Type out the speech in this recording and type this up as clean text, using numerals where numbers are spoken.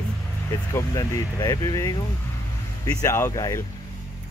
Jetzt kommt dann die Drehbewegung. Die ist ja auch geil.